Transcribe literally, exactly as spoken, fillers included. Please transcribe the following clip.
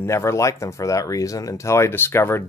Never liked them for that reason until I discovered.